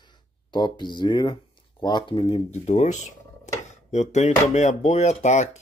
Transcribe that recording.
Topzera, 4 mm de dorso. Eu tenho também a Boiatac.